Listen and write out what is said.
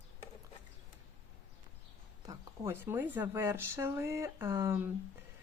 Так, ось ми завершили.